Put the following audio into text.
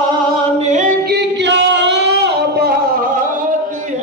की क्या बात है।